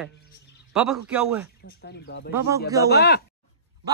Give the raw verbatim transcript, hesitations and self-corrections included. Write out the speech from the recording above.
बाबा को क्या हुआ है? बाबा को क्या हुआ है?